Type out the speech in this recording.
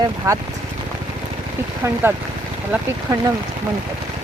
भात पीक खणतात, त्याला पीक खणणं म्हणतात.